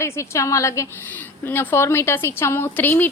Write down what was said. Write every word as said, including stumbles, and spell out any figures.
ఇచ్చాము, అలాగే four metres ఇచ్చాము, త్రీ మీటర్స్.